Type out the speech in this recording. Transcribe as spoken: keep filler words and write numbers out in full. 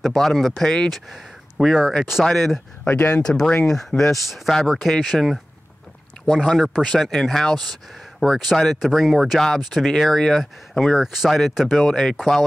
The bottom of the page. We are excited again to bring this fabrication one hundred percent in-house. We're excited to bring more jobs to the area, and we are excited to build a quality